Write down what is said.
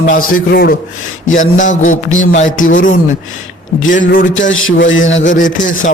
Nashik road यांना गोपनीय माहितीवरून जेल रोडच्या शिवाजीनगर येथे.